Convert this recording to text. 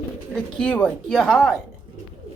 এটা কি ভাই, কি হয়?